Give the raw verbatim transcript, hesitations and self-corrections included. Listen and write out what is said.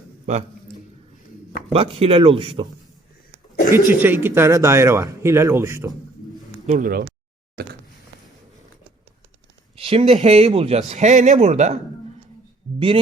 Bak. Bak hilal oluştu. İç içe iki tane daire var. Hilal oluştu. Durduralım. Şimdi H'yi bulacağız. H ne burada?